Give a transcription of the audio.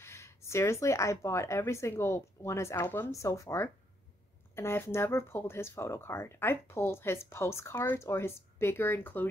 Seriously, I bought every single ONEUS album so far, and I have never pulled his photo card. I've pulled his postcards or his bigger inclusion.